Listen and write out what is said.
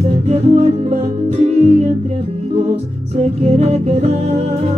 Que vuelva si entre amigos se quiere quedar.